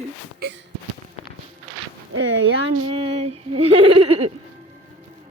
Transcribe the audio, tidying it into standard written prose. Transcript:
Yani.